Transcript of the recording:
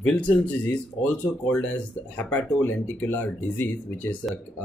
Wilson's disease, also called as the hepatolenticular disease, which is a